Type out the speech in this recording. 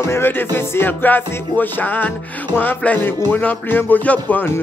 Me ready for sail across the ocean. One fly me own a plane go Japan.